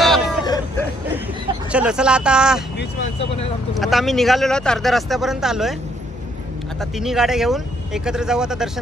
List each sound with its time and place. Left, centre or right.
0.0 s vehicle: centre
1.7 s speech: centre
3.8 s speech: centre
6.8 s speech: centre